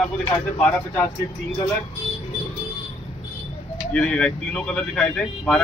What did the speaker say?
आपको दिखाए थे 1250 के 3 कलर, ये देखिएगा तीनों कलर दिखाए थे 12।